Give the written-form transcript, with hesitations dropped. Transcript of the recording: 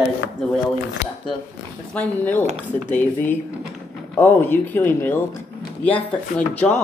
The railway inspector. That's my milk, said Daisy. Oh, you carry milk? Yes, that's my job.